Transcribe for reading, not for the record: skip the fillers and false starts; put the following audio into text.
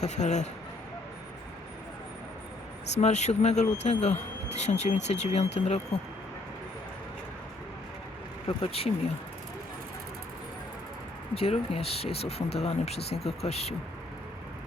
Rockefeller. Zmarł 7 lutego 1909 roku w Prokocimiu, gdzie również jest ufundowany przez niego kościół.